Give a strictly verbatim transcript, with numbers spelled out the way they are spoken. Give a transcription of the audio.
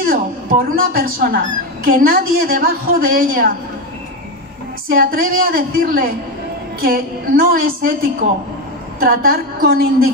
Por una persona que nadie debajo de ella se atreve a decirle que no es ético tratar con indignidad.